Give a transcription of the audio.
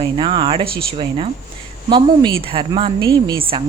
ఆడ శిశువైనా మమ్ము మీ ధర్మాన్ని మీ.